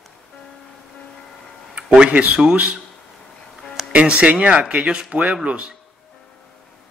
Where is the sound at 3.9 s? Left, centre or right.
Right.